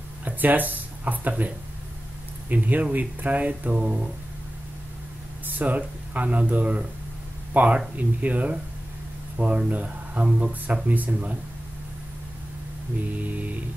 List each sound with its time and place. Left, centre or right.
0.2 s a sound: right
2.5 s speech: right
5.6 s speech: right
13.0 s speech: right